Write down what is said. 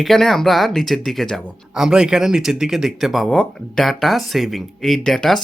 এখানে আমরা নিচের দিকে যাব। আমরা এখানে নিচের দিকে দেখতে পাবো ডাটা সেভিং। এই ডাটা